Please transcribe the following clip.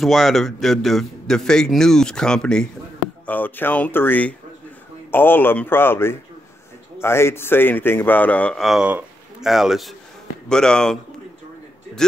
Why the fake news company, Channel 3, all of them probably. I hate to say anything about Alice, but.